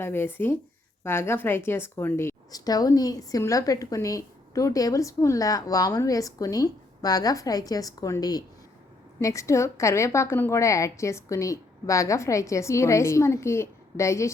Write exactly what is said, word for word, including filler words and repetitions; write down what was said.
వేసి బాగా ఫ్రై చేసుకోండి. స్టవ్ని సిమ్లో పెట్టుకుని టూ టేబుల్ స్పూన్ల వామును వేసుకుని బాగా ఫ్రై చేసుకోండి. నెక్స్ట్ కరివేపాకును కూడా యాడ్ చేసుకుని బాగా ఫ్రై చేసుకోండి. ఈ రైస్ మనకి డైజెషన్.